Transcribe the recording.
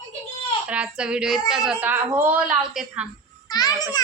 तर आजचा व्हिडिओ इतकाच होता. हो, लावते, थांब. बघा कशी.